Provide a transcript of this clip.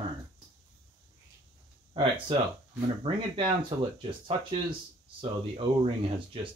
All right, so I'm going to bring it down till it just touches. So the O-ring has just